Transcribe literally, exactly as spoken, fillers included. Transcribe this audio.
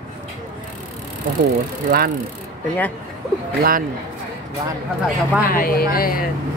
โอ้โห ลั่น เป็นไง ลั่น ลั่นภาษาชาวบ้าน ไก่เออ